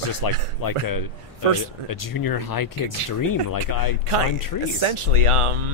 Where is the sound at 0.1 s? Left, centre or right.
Left.